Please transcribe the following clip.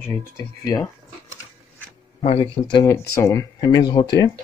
Jeito tem que enviar. Mas aqui então edição é mesmo roteiro.